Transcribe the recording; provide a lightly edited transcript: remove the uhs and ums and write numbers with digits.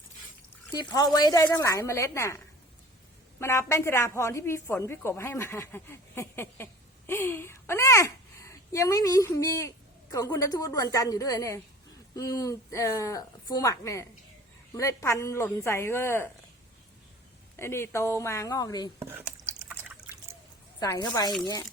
ที่เพาะไว้ได้ตั้งหลายเมล็ดน่ะ มะนาวแป้นชฎาพรที่พี่ฝนพี่กบให้มา วันนี้ ยังไม่มีของคุณณัฐวุฒิดวนจันทร์อยู่ด้วยเนี่ย ฟูหมักเนี่ย เมล็ดพันธุ์หล่นใส่ก็ ไอ้นี่โตมางอกดี ใส่เข้าไปอย่างเงี้ย